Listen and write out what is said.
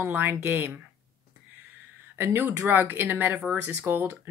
Online game. A new drug in the metaverse is called